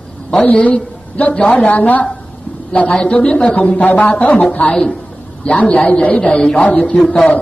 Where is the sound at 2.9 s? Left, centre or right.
Left.